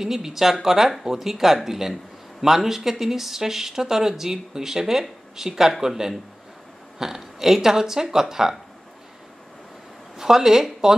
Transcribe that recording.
তিনি বিচার করার অধিকার দিলেন, মানুষকে তিনি শ্রেষ্ঠতর জীব হিসেবে স্বীকার করলেন। হ্যাঁ, এইটা হচ্ছে কথা। ফলে।